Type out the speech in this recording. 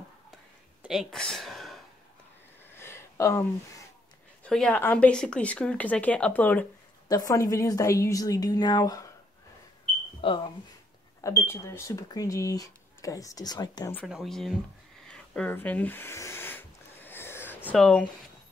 Thanks. So yeah, I'm basically screwed because I can't upload the funny videos that I usually do now. I bet you they're super cringy. You guys dislike them for no reason. Irvin. So.